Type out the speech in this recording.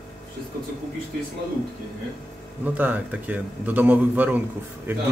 Wszystko, co kupisz, to jest malutkie, nie? No tak, takie do domowych warunków. Jak Tak.